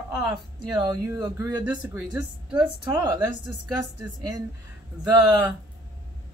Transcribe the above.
Off, you know, you agree or disagree. Just let's talk. Let's discuss this in the